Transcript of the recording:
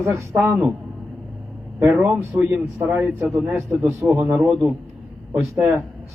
Казахстану пером своїм старається донести до свого народу ось те.